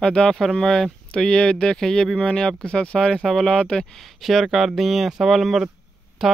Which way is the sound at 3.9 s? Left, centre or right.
Centre.